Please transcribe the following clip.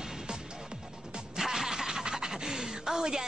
Ahogy